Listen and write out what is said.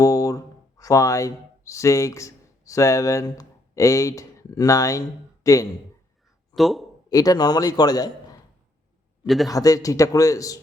4, 5, 6, 7, 8, 9, 10। তো এটা নর্মালি করা যায় যাদের হাতে ঠিকঠাক করে।